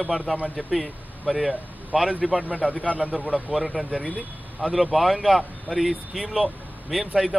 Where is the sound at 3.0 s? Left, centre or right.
Right.